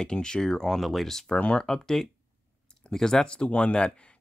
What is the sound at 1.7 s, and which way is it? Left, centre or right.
Speech, centre.